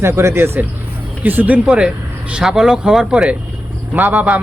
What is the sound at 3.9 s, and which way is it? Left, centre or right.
Speech, right.